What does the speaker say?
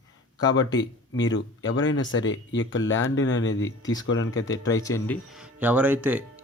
కాబట్టి మీరు ఎవరైనా సరే ఈ యొక్క ల్యాండ్ అనేది తీసుకోవడానికి అయితే ట్రై చేయండి. ఎవరైతే